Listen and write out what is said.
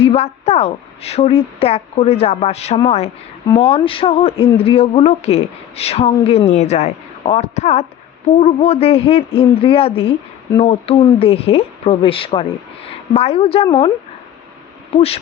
জীবাত্মাও শরীর ত্যাগ করে যাবার সময় মনসহ ইন্দ্রিয়গুলোকে সঙ্গে নিয়ে যায়, অর্থাৎ পূর্ব দেহের ইন্দ্রিয়াদি নতুন দেহে প্রবেশ করে। বায়ু যেমন।